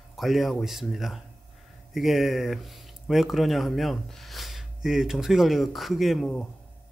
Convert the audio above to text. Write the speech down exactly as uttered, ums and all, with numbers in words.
관리하고 있습니다. 이게 왜 그러냐 하면 이 정수기 관리가 크게 뭐.